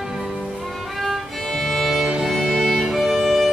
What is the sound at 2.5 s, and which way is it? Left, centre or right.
Music, centre.